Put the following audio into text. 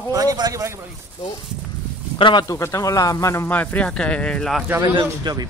Por aquí, por aquí, por aquí, por aquí. Graba tú, que tengo las manos más frías que las llaves de un tío.